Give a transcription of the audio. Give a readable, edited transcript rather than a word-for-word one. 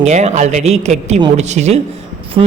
Already கட்டி முடிச்சுட்டு.